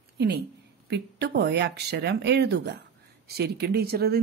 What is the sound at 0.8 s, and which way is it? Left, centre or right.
Speech, right.